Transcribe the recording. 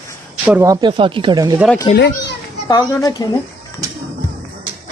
और वहाँ पे फाकी खड़े होंगे। ज़रा खेलें आप दोनों, खेलें।